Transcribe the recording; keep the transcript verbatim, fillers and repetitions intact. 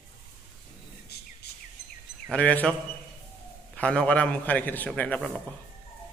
আৰু এয়া চাওক, ভাওনা কৰা মুখা দেখি দিছোঁ ফ্ৰেণ্ড আপোনালোকক।